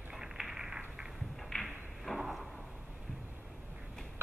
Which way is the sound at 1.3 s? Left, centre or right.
Centre.